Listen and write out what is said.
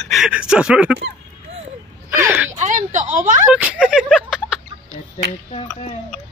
I am the obak.